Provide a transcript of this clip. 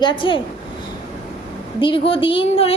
আছে? দীর্ঘদিন ধরে।